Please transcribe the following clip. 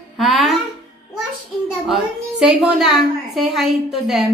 Ha? Wash in the morning. Say muna. Say hi to them.